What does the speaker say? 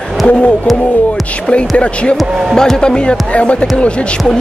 Como display interativo, mas já também é uma tecnologia disponível.